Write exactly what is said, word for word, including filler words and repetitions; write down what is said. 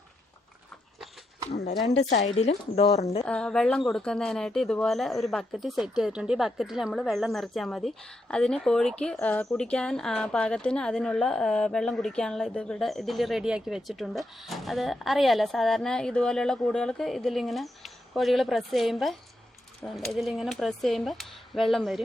ഉണ്ട്. രണ്ട് സൈഡിലും ഡോറുണ്ട്. വെള്ളം കൊടുക്കുന്നതിനായിട്ട് ഇതുപോലെ ഒരു ബക്കറ്റ് സെറ്റ് ചെയ്തിട്ടുണ്ട്. ഈ ബക്കറ്റിൽ നമ്മൾ വെള്ളം നിറച്ചാൽ മതി. അതിന് കോഴിക്ക് കുടിക്കാൻ പാകത്തിന് അതിനുള്ള വെള്ളം കുടിക്കാനുള്ള ഇത് ഇവിടെ ഇതിൽ റെഡിയാക്കി വെച്ചിട്ടുണ്ട്. അത് അറിയാമല്ലോ, സാധാരണ ഇതുപോലെയുള്ള കൂടുകൾക്ക് ഇതിലിങ്ങനെ കോഴികൾ പ്രസ് ചെയ്യുമ്പോൾ ഇതിലിങ്ങനെ പ്രസ് ചെയ്യുമ്പോൾ വെള്ളം വരും.